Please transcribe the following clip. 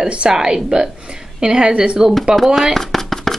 side, and it has this little bubble on it.